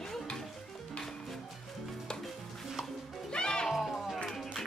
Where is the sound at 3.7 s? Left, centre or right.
Centre.